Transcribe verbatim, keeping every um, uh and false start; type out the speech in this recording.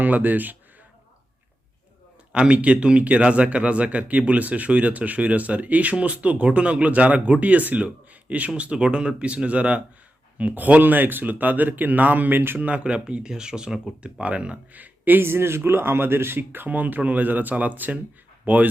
বাংলাদেশ, আমি কে তুমি কে, রাজাকার রাজাকার, কে বলেছে স্বৈরাচার স্বৈরাচার, এই সমস্ত ঘটনাগুলো যারা ঘটিয়েছিল, এই সমস্ত ঘটনার পিছনে যারা খলনায়ক ছিল, তাদেরকে নাম মেনশন না করে আপনি ইতিহাস রচনা করতে পারেন না। এই জিনিসগুলো আমাদের শিক্ষা মন্ত্রণালয় যারা চালাচ্ছেন, বয়স।